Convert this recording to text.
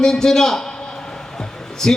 సంబంధించిన.